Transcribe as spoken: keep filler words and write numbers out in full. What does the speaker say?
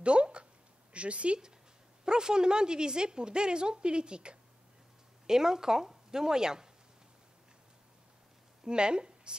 Donc, je cite, profondément divisé pour des raisons politiques et manquant de moyens. Même si